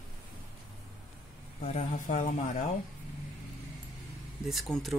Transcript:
Para Rafaela Amaral, desse controle.